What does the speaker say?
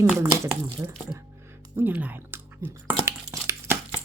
มเบิ่งเด้อจ้ะพี่น้องเด้อ อุ้ย ยังหลาย